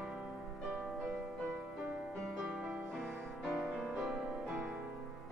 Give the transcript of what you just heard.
(no speech)